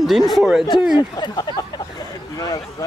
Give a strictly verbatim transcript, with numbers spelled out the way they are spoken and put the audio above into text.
In for it too.